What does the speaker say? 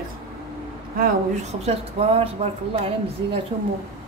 ها هو جوج خبزات كبار تبارك الله على مزيناتهم.